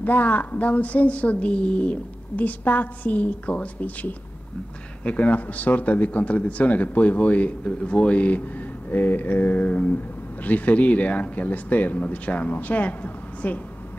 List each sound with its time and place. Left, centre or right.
0.0 s speech: left